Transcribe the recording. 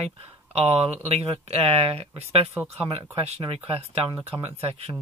Or leave a respectful comment, question or request down in the comment section.